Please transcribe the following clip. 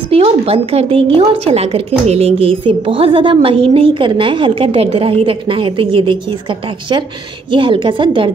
पे और बंद कर देंगे और चला करके ले लेंगे। इसे बहुत ज़्यादा महीन नहीं करना है, हल्का दरदरा ही रखना है। तो ये देखिए इसका टेक्सचर, ये हल्का सा।